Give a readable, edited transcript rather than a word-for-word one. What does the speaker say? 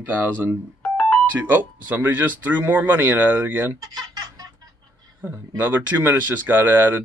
Oh, somebody just threw more money in at it again. Another 2 minutes just got added.